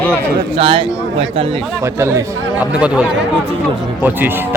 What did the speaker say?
চাই 45। 45। আপনি কত বলছেন? 25।